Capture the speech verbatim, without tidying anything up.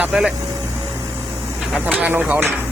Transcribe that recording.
ตัดเลยแหละ การทำงานของเขาเนี่ย